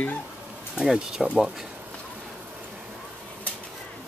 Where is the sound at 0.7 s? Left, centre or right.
Centre.